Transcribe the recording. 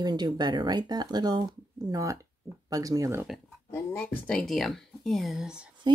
Even do better, right? That little knot bugs me a little bit. The next idea is,